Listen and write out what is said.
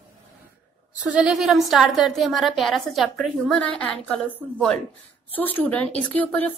सो चलिए फिर हम स्टार्ट करते हैं हमारा प्यारा सा chapter human eye and colourful world. So student, इसके ऊपर जो